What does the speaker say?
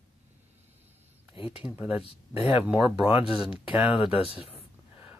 18, but they have more bronzes than Canada does.